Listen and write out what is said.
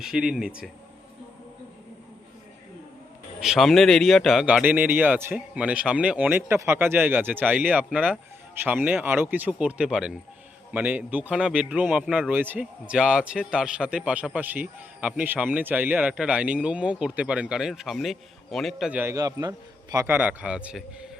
সিঁড়ির নিচে। সামনের এরিয়াটা গার্ডেন এরিয়া আছে, মানে সামনে অনেকটা ফাঁকা জায়গা আছে, চাইলে আপনারা সামনে আরও কিছু করতে পারেন। মানে দুখানা বেডরুম আপনার রয়েছে, যা আছে তার সাথে পাশাপাশি আপনি সামনে চাইলে আর একটা ডাইনিং রুমও করতে পারেন, কারণ সামনে অনেকটা জায়গা আপনার ফাঁকা রাখা আছে।